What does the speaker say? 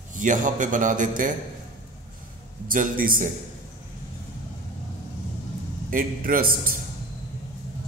यहां पे बना देते हैं जल्दी से। इंटरेस्ट।